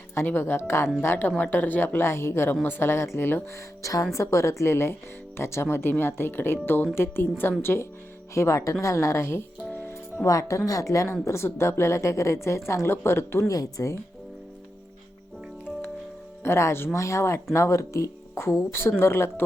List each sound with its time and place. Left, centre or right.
0.3 s a woman's voice: left
3.8 s a woman's voice: left
9.7 s music: left
10.2 s speech: left
11.1 s a woman's voice: left
13.5 s speech: left
16.4 s a woman's voice: left